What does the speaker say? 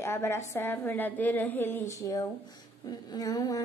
Abraçar a verdadeira religião, não.